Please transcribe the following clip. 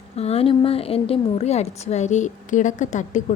ആനുമ്മ എന്റെ മുറി അടിച്ചു വാരി കിടക്ക തട്ടി.